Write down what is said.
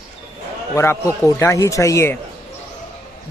और आपको कोटा ही चाहिए।